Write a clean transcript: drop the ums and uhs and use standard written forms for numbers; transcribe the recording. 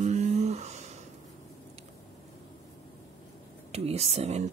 2 7.